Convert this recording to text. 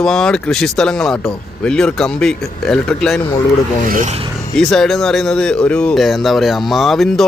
ഒരുപാട് കൃഷിസ്ഥലങ്ങളാട്ടോ. വലിയൊരു കമ്പി ഇലക്ട്രിക് ലൈൻ മുകളിലൂടെ പോകുന്നുണ്ട്. ഈ സൈഡ് എന്ന് പറയുന്നത് ഒരു എന്താ പറയുക, മാവിൻ.